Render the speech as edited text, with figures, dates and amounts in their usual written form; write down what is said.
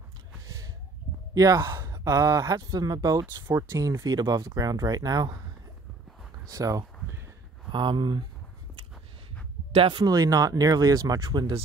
Yeah, have them about 14 feet above the ground right now. So, definitely not nearly as much wind as